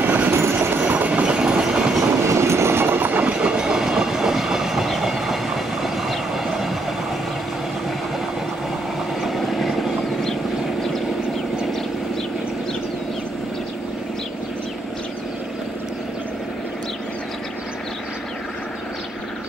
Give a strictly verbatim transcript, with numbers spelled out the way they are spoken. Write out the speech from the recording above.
(no speech)